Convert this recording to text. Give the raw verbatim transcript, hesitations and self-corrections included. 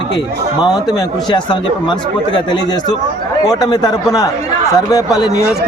మా వంతు మేము కృషి చేస్తామని చెప్పి మనస్ఫూర్తిగా తెలియజేస్తూ, కూటమి తరపున సర్వేపల్లి నియోజక.